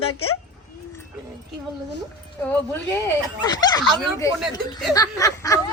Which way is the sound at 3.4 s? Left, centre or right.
Centre.